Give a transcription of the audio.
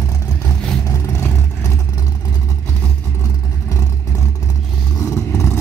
(no speech)